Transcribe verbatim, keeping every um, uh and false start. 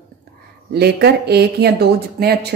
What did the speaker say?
लेकर एक या दो जितने अच्छे।